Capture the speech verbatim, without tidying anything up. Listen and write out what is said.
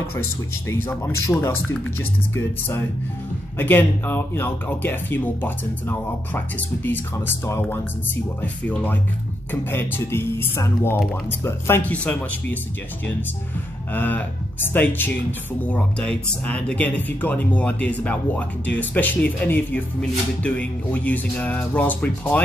Micro switch these. I'm, I'm sure they'll still be just as good. So again, uh, you know, I'll, I'll get a few more buttons and I'll, I'll practice with these kind of style ones and see what they feel like compared to the Sanwa ones. But thank you so much for your suggestions. Uh, stay tuned for more updates, and again, if you've got any more ideas about what I can do, especially if any of you are familiar with doing or using a Raspberry Pi.